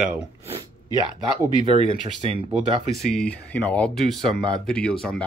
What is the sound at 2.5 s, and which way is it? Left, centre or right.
Speech, right.